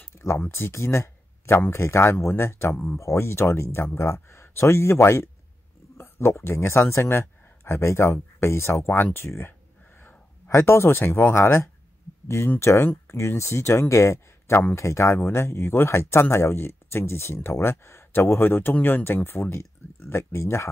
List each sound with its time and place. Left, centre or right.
0.0 s a sound: left
0.5 s speech: left
2.7 s speech: left
3.0 s speech: left
9.9 s a sound: left
10.5 s speech: left